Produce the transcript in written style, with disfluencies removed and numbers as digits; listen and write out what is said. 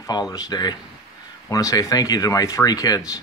Father's Day. I want to say thank you to my three kids.